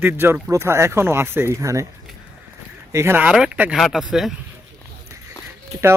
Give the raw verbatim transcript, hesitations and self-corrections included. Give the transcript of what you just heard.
ঐতিহ্যর প্রথা এখনো আছে এখানে। এখানে আরো একটা ঘাট আছে, এটা।